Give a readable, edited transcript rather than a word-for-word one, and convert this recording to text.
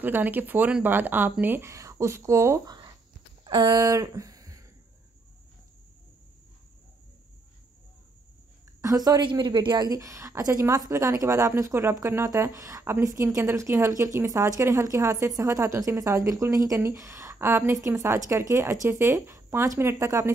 लगाने के फ़ौरन बाद आपने उसको सॉरी जी मेरी बेटी आ गई। अच्छा जी, मास्क लगाने के बाद आपने उसको रब करना होता है अपनी स्किन के अंदर, उसकी हल्की हल्की मसाज करें, हल्के हाथ से, सख्त हाथों से मसाज बिल्कुल नहीं करनी। आपने इसकी मसाज करके अच्छे से 5 मिनट तक आपने।